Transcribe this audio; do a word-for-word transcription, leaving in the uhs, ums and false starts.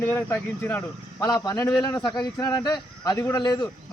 వేలకు తగ్గించినాడు. మళ్ళీ ఆ పన్నెండు వేలన్నా చక్కగా ఇచ్చినాడంటే అది కూడా లేదు.